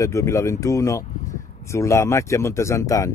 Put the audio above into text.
2021 sulla macchia Monte Sant'Angelo.